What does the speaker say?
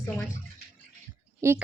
So much. ಈ.